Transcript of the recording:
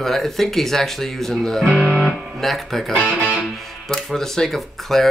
I think he's actually using the neck pickup, but for the sake of clarity,